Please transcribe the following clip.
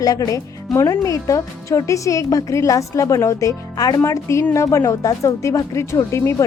आपल्याकडे, म्हणून मी इथं छोटीशी एक भाकरी लास्टला बनवते. आडमाड तीन न बनवता चौथी भाकरी छोटी मी.